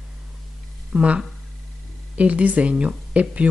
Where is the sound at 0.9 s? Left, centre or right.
Right.